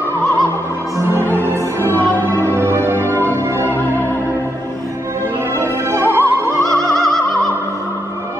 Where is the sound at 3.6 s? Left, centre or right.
Left.